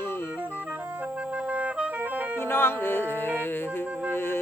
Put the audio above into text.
พี่น้องเอ๋